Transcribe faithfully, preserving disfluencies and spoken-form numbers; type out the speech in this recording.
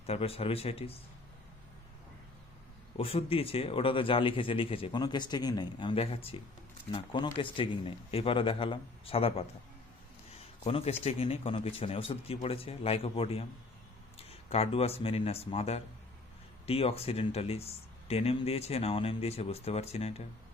তারপরে সার্ভিসাইটিস। ওষুধ দিয়েছে, ওটা তো যা লিখেছে লিখেছে, কোনো কেস টেকিং নেই। আমি দেখাচ্ছি না, কোনো কেস টেকিং নেই। এবারও দেখালাম সাদা পাতা, কোনো কেস টেকিং নেই, কোনো কিছু নেই। ওষুধ কী পড়েছে? Lycopodium, Carduus marianus mother, T occidentalis, ten M দিয়েছে না ওয়ান এম দিয়েছে বুঝতে পারছি না এটা।